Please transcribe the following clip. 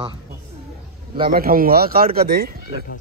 ला मैं ठाऊंगा, काट का दे।